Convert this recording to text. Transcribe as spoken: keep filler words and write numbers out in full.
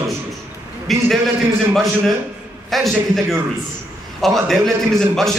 Çalışıyor. Biz devletimizin başını her şekilde görürüz. Ama devletimizin başı